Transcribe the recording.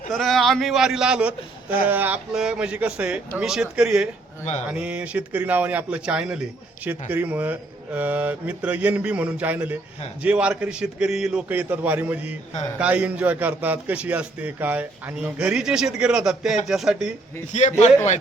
तर आम्ही वारीला आलो. तर आपलं म्हणजे कसं आहे, मी शेतकरी आहे आणि शेतकरी नावाने आपलं चॅनल आहे, शेतकरी मित्र NB म्हणून चॅनल आहे. जे वारकरी शेतकरी लोक येतात वारीमध्ये, काय एन्जॉय करतात, कशी असते काय, आणि घरी जे शेतकरी राहतात त्यांच्यासाठी हे पाठवायचं.